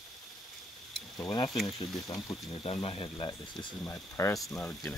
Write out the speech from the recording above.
So when I finish with this, I'm putting it on my head like this. This is my personal Guinness.